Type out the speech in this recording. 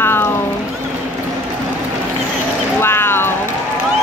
Wow. Wow.